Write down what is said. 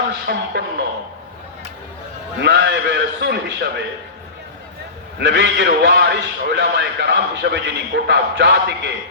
সম্পন্ন নায়েবে রাসূল হিসাবে, নবীজির ওয়ারিস উলামায়ে কেরাম হিসাবে যিনি গোটা জাতিকে।